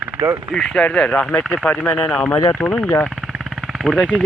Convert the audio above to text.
3'lerde rahmetli Fadime Nene ameliyat olunca buradaki